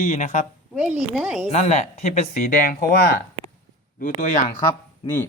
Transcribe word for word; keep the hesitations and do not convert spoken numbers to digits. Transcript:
นะครับ Very nice. นั่นแหละที่เป็นสีแดงเพราะว่าดูตัวอย่างครับนี่